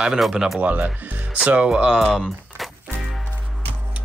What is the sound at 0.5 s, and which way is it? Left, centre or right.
Speech, right.